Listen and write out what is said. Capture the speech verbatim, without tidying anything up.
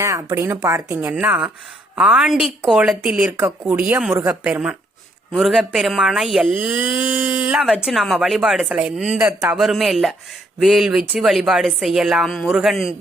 அப்படின்னு பார்த்தீங்கன்னா, ஆண்டி கோலத்தில் இருக்கக்கூடிய முருகப்பெருமான். முருகப்பெருமானை எல்லாம் வச்சு நம்ம வழிபாடு செய்யலாம், எந்த தவறுமே இல்லை. வேல் வச்சு வழிபாடு செய்யலாம். முருகன்.